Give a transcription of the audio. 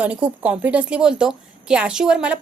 आणि खूप कॉन्फिडन्सली बोलतो की आशूवर मला.